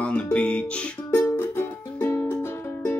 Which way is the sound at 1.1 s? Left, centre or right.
Left.